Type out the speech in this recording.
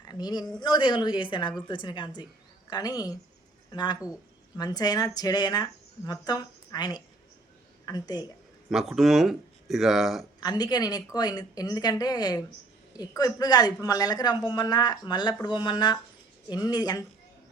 నేను ఎన్నో దేవుళ్ళకి చేశాను నాకు గుర్తొచ్చిన కాంచి. కానీ నాకు మంచైనా చెడైనా మొత్తం ఆయనే, అంతే ఇక. మా కుటుంబం ఇక. అందుకే నేను ఎక్కువ ఎందుకంటే ఎక్కువ ఇప్పుడు కాదు, ఇప్పుడు మళ్ళీ నెలకి పొమ్మన్నా మళ్ళీ అప్పుడు పొమ్మన్నా ఎన్ని ఎంత.